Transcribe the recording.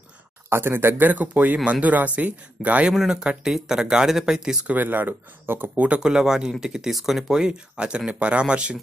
అతని దగ్గరకు పోయి మందు రాసి గాయములను కట్టి తన గాడిదపై తీసుకువెళ్ళాడు. ఒక పూటకుల్లవాని ఇంటికి తీసుకొని పోయి అతనిని పరామర్శించాడు.